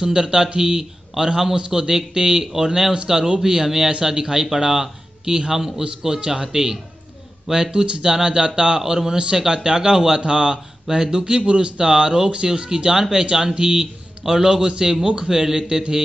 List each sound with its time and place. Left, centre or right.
0.0 s a man's voice: right
7.7 s a man's voice: right
8.7 s a man's voice: centre; by 10.6 s right
10.9 s a man's voice: centre
11.4 s speech: right
11.8 s a man's voice: right